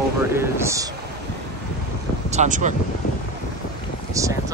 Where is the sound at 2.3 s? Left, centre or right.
Right.